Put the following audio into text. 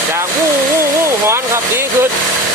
จากวู้วู้วู้หอนครับดีขึ้น